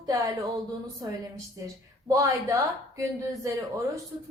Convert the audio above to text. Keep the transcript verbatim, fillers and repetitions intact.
Değerli olduğunu söylemiştir. Bu ayda gündüzleri oruç tutmak